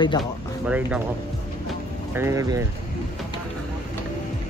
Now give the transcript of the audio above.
Dako. Balay Dako. Ano yung kaibigan?